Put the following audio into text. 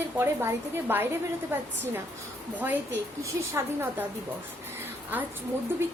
পরে বাড়ি থেকে বাইরে বেরোতে পারছি না ভয়েতে। কিসের স্বাধীনতা দিবস? আজ মধ্যবিত্ত।